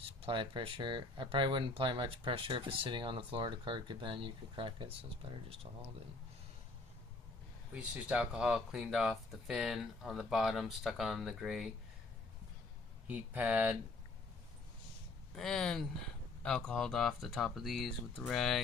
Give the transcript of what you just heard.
Just apply pressure. I probably wouldn't apply much pressure if it's sitting on the floor. The card could bend, you could crack it, so it's better just to hold it. We just used alcohol, cleaned off the fin on the bottom, stuck on the gray heat pad, and alcoholed off the top of these with the rag.